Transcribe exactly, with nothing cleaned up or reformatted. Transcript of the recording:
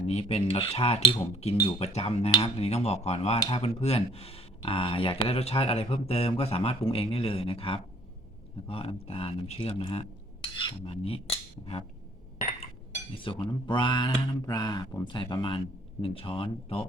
อันนี้เป็นรสชาติที่ผมกินอยู่ประจำนะครับอันนี้ต้องบอกก่อนว่าถ้าเพื่อนๆ อาอยากจะได้รสชาติอะไรเพิ่มเติมก็สามารถปรุงเองได้เลยนะครับ แล้วก็น้ำตาลน้ำเชื่อมนะฮะ ประมาณนี้นะครับ ในส่วนของน้ำปลานะฮะน้ำปลาผมใส่ประมาณ หนึ่ง ช้อนโต๊ะ